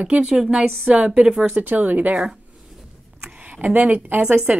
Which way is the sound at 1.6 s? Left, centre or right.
Right.